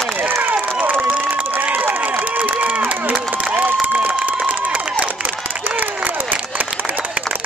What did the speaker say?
Oh, he needed the bad snap. Needed the bad snap.